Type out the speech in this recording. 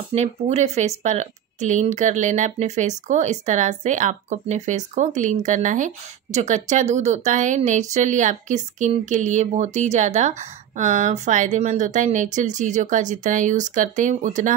अपने पूरे फेस पर क्लीन कर लेना है। अपने फेस को इस तरह से आपको अपने फेस को क्लीन करना है। जो कच्चा दूध होता है नेचुरली आपकी स्किन के लिए बहुत ही ज़्यादा फ़ायदेमंद होता है। नेचुरल चीज़ों का जितना यूज़ करते हैं उतना।